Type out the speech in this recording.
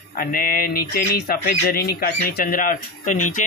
અને નીચેની સફેદ જરીની કાચની ચંદ્રાવળ તો નીચે.